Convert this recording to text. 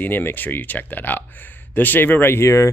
Seen it, make sure you check that out. This shaver right here.